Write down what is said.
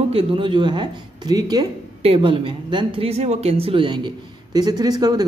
के दोनों जो है 3 के टेबल में है, then 3 से वो कैंसिल हो जाएंगे। तो इसे 3 से करोगे।